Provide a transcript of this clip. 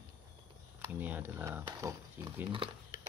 Ini adalah Coke Chicken.